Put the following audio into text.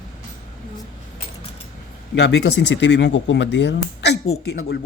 Gabi ka sensitive imong kuko, madir. Ay, puki nagulbo.